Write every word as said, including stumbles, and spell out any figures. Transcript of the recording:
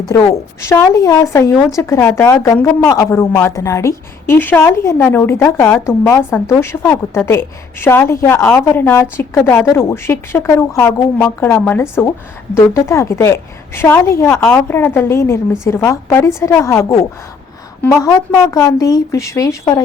ಶಾಲೆಯ ಸಂಯೋಜಕರಾದ ಗಂಗಮ್ಮ ಅವರು ಮಾತನಾಡಿ, ಈ ಶಾಲೆಯನ್ನ ನೋಡಿದಾಗ ತುಂಬಾ ಸಂತೋಷವಾಗುತ್ತದೆ. ಶಾಲೆಯ ಆವರಣ ಚಿಕ್ಕದಾದರೂ ಶಿಕ್ಷಕರು ಹಾಗೂ ಮಕ್ಕಳ ಮನಸ್ಸು ದೊಡ್ಡದಾಗಿದೆ. ಶಾಲೆಯ ಆವರಣದಲ್ಲಿ ನಿರ್ಮಿಸಿರುವ ಪರಿಸರ ಹಾಗೂ ಮಹಾತ್ಮ ಗಾಂಧಿ, ವಿಶ್ವೇಶ್ವರ.